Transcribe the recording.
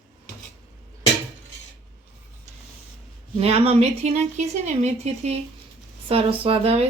ને આમાં મેથી નાખીએ છીએ ને, મેથીથી સારો સ્વાદ આવે.